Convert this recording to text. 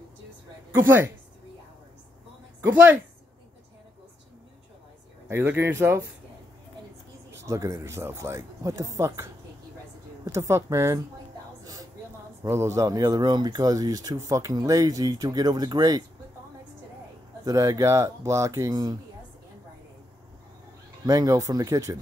Go play. Go play. Are you looking at yourself? Just looking at yourself like, what the fuck? What the fuck, man? Rolo's out in the other room because he's too fucking lazy to get over the grate that I got blocking Mango from the kitchen.